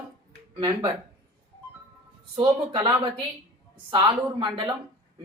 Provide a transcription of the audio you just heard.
Member. Somu Kalavathi, Saluru మండలం.